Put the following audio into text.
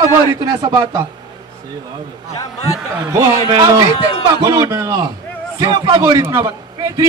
Favorito nessa batalha? Sei lá, velho. Porra, menor. Alguém tem um bagulho? Porra, menor. Quem é o favorito na batalha? Pedrinho.